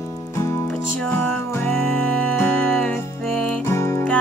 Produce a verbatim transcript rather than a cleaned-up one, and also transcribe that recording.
But you're worth it.